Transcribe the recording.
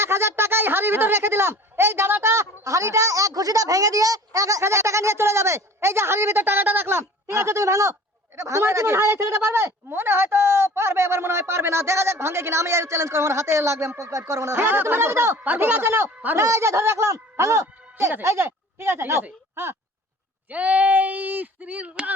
1000 টাকা এই হাড়ির ভিতর রেখে দিলাম। এই দাদাটা হাড়িটা এক ঘুষিটা ভেঙে দিয়ে 1000 টাকা নিয়ে চলে যাবে। এই যে হাড়ির ভিতর টাকাটা রাখলাম, ঠিক আছে? তুমি ভাঙো। তোমার কি মনে হয় এই ছেলেটা পারবে? মনে হয় তো পারবে, এবার মনে হয় পারবে না। দেখা যাক ভাঙে কিনা। আমি চ্যালেঞ্জ করবো, আমার হাতে লাগবে, আমি করবো না। ঠিক আছে, তুমি রেডি তো? ঠিক আছে, নাও। নাও, এই যে ধরে রাখলাম, ভাঙো। ঠিক আছে। এই যে, ঠিক আছে, নাও। হ্যাঁ। জয় শ্রী।